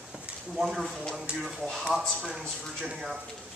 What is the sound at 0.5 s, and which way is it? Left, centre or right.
Speech, centre.